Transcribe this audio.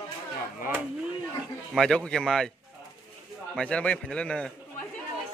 Mai jok khe mai. Mai chana bai phainale na.